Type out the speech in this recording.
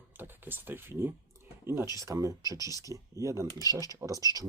Tak jak jest w tej chwili. I naciskamy przyciski 1 i 6 oraz przytrzymujemy.